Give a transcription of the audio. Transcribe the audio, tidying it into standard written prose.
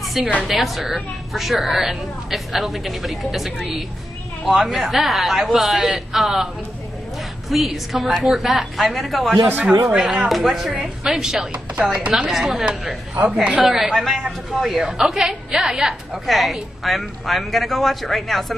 Singer and dancer for sure, and if I don't think anybody could disagree with that. I will see. Please come report back. I'm gonna go watch it Yes, really. right now. What's your name? My name's Shelly. Shelly. And I'm the store manager. Okay. All right. I might have to call you. Okay. Yeah. Okay. Call me. I'm gonna go watch it right now.